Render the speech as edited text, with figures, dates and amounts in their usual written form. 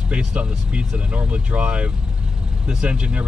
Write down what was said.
Based on the speeds that I normally drive, this engine never